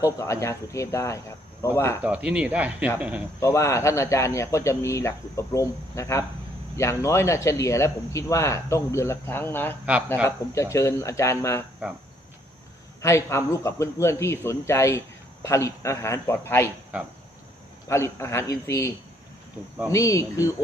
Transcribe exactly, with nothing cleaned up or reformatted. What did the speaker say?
พบกับอาจารย์สุเทพได้ครับ เพราะว่า ติดต่อที่นี่ได้ ครับ เพราะว่าท่านอาจารย์เนี่ยก็จะมีหลักสูตรอบรมนะครับ อย่างน้อยนะเฉลี่ยแล้วผมคิดว่าต้องเดือนละครั้งนะครับ นะครับ ผมจะเชิญอาจารย์มา ครับ ให้ความรู้กับเพื่อนๆที่สนใจผลิตอาหารปลอดภัย ครับ ผลิตอาหารอินทรีย์ ถูกต้อง นี่คือ